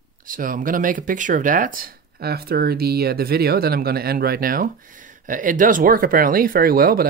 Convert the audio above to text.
So I'm gonna make a picture of that after the video that I'm gonna end right now. It does work apparently very well, but